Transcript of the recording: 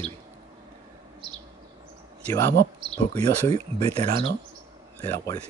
Llevamos, porque yo soy veterano de la Guardia.